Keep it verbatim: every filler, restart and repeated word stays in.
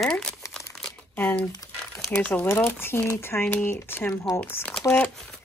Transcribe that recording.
And here's a little teeny tiny Tim Holtz clip.